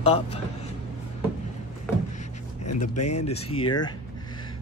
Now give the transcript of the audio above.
Up, and the band is here.